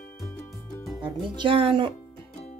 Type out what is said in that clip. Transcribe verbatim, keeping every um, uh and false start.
Parmigiano.